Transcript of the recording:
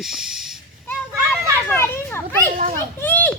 বোতলে লাগাও।